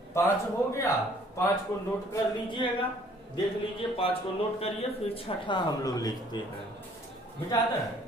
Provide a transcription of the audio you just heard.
5 हो गया, 5 को नोट कर लीजिएगा, देख लीजिए 5 को नोट करिए, फिर छठा हम लोग लिखते हैं, मिटा दें।